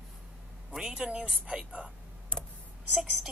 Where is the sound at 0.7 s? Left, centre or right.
Centre.